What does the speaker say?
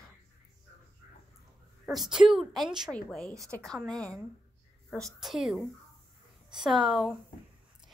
There's two entryways to come in. There's two. So.